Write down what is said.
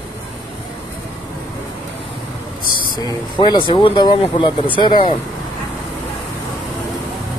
Se fue la segunda, vamos por la tercera.